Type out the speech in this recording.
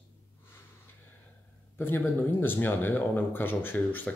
Pewnie będą inne zmiany, one ukażą się już tak.